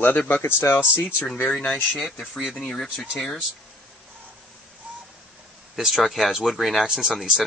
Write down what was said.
Leather bucket style seats are in very nice shape. They're free of any rips or tears. This truck has wood grain accents on the center.